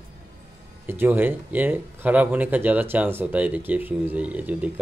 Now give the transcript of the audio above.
जो है ये ख़राब होने का ज़्यादा चांस होता है। देखिए फ्यूज़ है ये जो